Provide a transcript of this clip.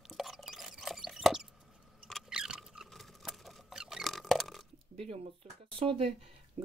Берем вот столько соды.